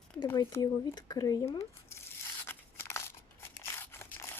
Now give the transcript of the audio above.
Давайте його відкриємо.